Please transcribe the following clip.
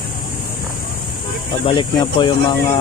Pabalik na po yung mga